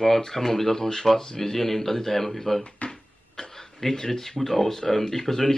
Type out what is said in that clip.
Jetzt kann man wieder noch ein schwarzes Visier nehmen, dann sieht der Helm auf jeden Fall richtig, richtig gut aus. Ich persönlich